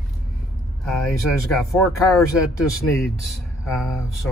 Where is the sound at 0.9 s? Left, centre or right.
Centre.